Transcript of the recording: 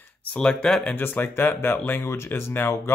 Select that, and just like that, that language is now gone.